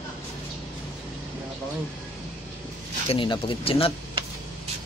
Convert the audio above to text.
Kanina pa chinat.